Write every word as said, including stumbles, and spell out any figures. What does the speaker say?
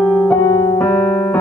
(no speech)